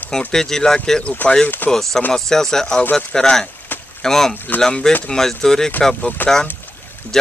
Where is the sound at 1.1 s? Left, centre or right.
Left.